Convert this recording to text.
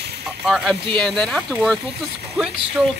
are empty, and then afterwards we'll just quick stroll